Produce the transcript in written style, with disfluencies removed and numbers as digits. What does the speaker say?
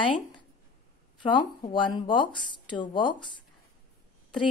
Line from 1 box, 2 box, 3.